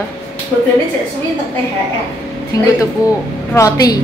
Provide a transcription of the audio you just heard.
Bodone cek suwi untuk THR. Dinggo tuku roti.